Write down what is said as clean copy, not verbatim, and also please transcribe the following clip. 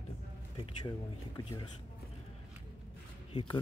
The picture when he could